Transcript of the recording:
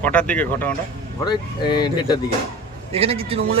কটার দিকে ঘটনাটা? ঘরে 1:30টার দিকে। এখানে কি তৃণমূলের?